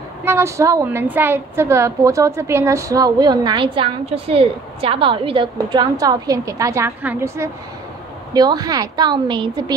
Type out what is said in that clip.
那个时候我们在这个亳州这边的时候，我有拿一张就是贾宝玉的古装照片给大家看，就是刘海到眉这边。